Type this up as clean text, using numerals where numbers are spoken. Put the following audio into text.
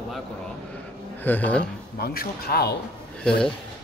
করো। হ্যাঁ হ্যাঁ। মাংস খাও। হ্যাঁ।